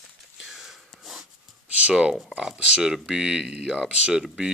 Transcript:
So, opposite of B, E opposite of B.